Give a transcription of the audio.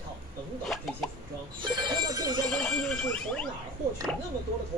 套等等这些服装。那么这家公司又是从哪儿获取那么多的头？